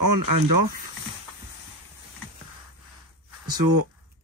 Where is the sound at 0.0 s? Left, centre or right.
Right.